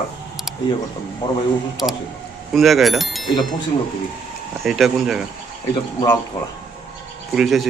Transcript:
ইয়ে করতাম, বড় ভাই অসুস্থ আছিল। কোন জায়গা এটা? এটা পশ্চিম লক্ষ্মী। এটা কোন জায়গা? এটা রাউত করা। পুলিশ এসে।